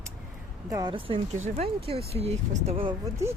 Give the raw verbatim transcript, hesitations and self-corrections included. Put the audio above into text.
Да, рослинки живенькі, ось я їх поставила в водичку.